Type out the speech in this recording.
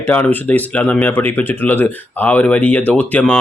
വിശുദ്ധ ഇസ്ലാം നമ്മെ പഠിപ്പിച്ചിട്ടുള്ളത്. ആ ഒരു വലിയ ദൗത്യമാണ്.